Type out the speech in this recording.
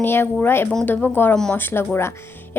ধনিয়া গুঁড়া এবং দেবো গরম মশলা গুঁড়া।